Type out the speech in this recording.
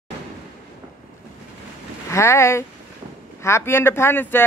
Hey, happy Independence Day.